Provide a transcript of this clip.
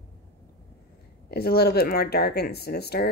Is a little bit more dark and sinister.